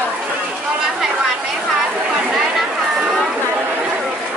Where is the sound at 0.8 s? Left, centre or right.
Centre.